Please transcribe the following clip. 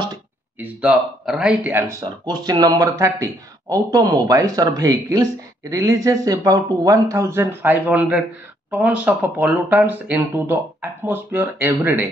Is the right answer. Question number 30. Automobiles or vehicles releases about 1500 tons of pollutants into the atmosphere every day.